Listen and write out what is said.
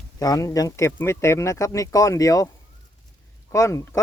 จานยังเก็บไม่เต็มนะครับ นี่ก้อนเดียว ก้อน